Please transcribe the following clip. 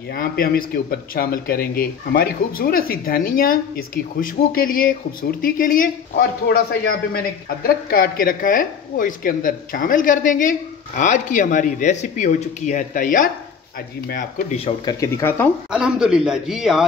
यहाँ पे हम इसके ऊपर शामिल करेंगे हमारी खूबसूरत सी धनिया, इसकी खुशबू के लिए, खूबसूरती के लिए। और थोड़ा सा यहाँ पे मैंने अदरक काट के रखा है, वो इसके अंदर शामिल कर देंगे। आज की हमारी रेसिपी हो चुकी है तैयार। आज मैं आपको डिश आउट करके दिखाता हूँ। अल्हम्दुलिल्लाह जी, आज।